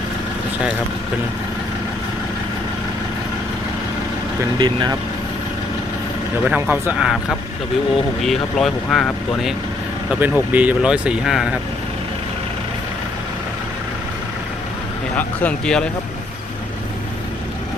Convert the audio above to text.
ไม่ใช่ครับ เป็นดินนะครับ เดี๋ยวไปทำความสะอาดครับ WO 6E ครับ165ครับตัวนี้ ถ้าเป็น 6D จะเป็น145นะครับ นี่ฮะเครื่องเกียร์เลยครับ